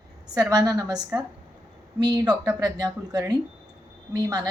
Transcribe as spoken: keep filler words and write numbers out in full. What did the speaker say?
सर्वांना नमस्कार. मी डॉक्टर प्रज्ञा कुलकर्णी. मी मानस.